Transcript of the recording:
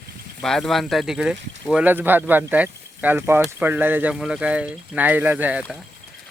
भात बांधतायत तिकडे, ओलच भात बांधतायत. काल पाऊस पडला, त्याच्यामुळं काय नाही इलाज आहे आता.